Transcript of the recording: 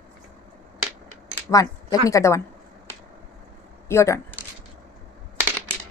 One. Let me cut the one. Your turn.